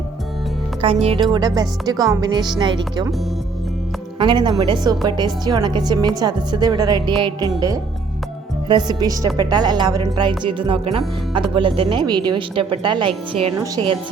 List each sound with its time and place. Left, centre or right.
0.8 s a woman's voice: right
4.2 s a woman's voice: centre
8.6 s a woman's voice: centre